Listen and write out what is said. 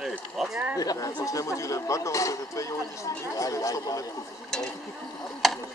Wat? Ja, volgens mij moeten jullie aan het bakken, want er zijn twee jongetjes die niet kunnen stoppen met proeven.